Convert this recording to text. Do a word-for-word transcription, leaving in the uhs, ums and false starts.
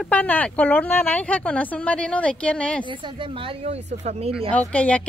Color naranja con azul marino, ¿de quién es? Esa es de Mario y su familia. Ok, ya que.